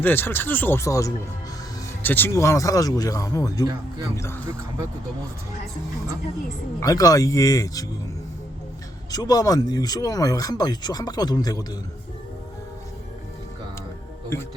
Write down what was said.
근데 차를 찾을 수가 없어가지고 제 친구가 하나 사가지고 제가 한번 야, 그냥 봅니다. 브레이크 안 밟고 넘어가도 돼. 과속 방지턱이 있습니다. 아, 그러니까 이게 지금 쇼바만 여기 한 바퀴만 돌면 되거든. 그러니까 넘을 때.